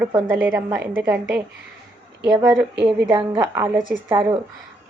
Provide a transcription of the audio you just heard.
పొందలేరమ్మా. ఎందుకంటే ఎవరు ఏ విధంగా ఆలోచిస్తారో.